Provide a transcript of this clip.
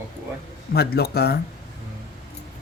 Kuan. Madlok ka?